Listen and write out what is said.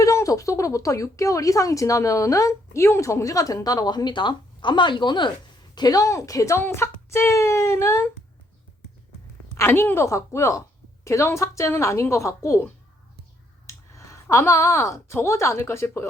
최종 접속으로부터 6개월 이상이 지나면은 이용 정지가 된다라고 합니다. 아마 이거는 계정 삭제는 아닌 것 같고요. 계정 삭제는 아닌 것 같고 아마 저거지 않을까 싶어요.